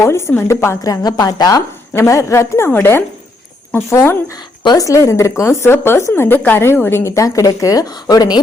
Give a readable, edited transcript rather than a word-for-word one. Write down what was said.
Police வந்து பாக்குறாங்க. பார்த்தா நம்ம ரத்னாவோட ஃபோன் பர்ஸ்ல இருந்திருக்கும். ஸோ பர்ஸ் வந்து கரை ஒதுங்கி தான் கிடக்கு. உடனே